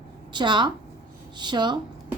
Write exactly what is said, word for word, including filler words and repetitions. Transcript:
च, श।